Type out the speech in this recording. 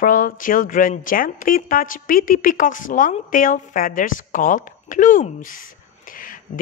Children gently touch Pretty Peacock's long tail feathers called plumes.